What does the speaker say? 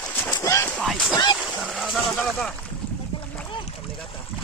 দাঁড়া দাঁড়া দাঁড়া।